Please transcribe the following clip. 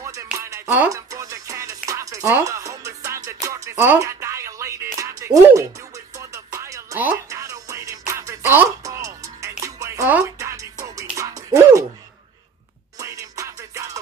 Oh. Oh. Oh. Ooh. Oh. Oh. Oh. Ooh.